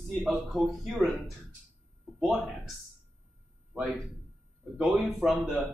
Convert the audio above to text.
See a coherent vortex, right, going from the